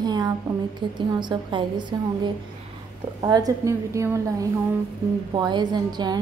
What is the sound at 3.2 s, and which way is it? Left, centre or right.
A woman's voice, centre.